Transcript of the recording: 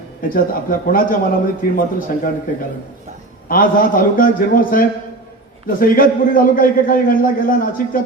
याच्यात आपल्या कोणाच्या मनामध्ये तीळ मात्र शंका नाही कारण. आज हा तालुका झिरवाळ साहेब, जसं इगतपुरी तालुका एकेकाळी गणला गेला, नाशिकच्या.